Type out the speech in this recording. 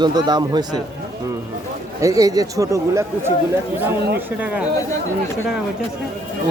পর্যন্ত দাম হয়েছে। হুম হুম। এই যে ছোটগুলা কুচিগুলা? এটা 1900 টাকা, 1900 টাকা হইতেছে।